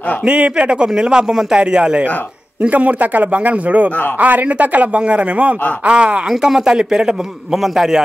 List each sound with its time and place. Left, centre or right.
0.2 s a man's voice: right
2.7 s a man's voice: right; by 8.0 s centre